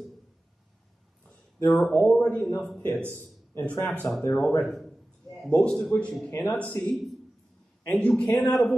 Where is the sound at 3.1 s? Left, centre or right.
Left.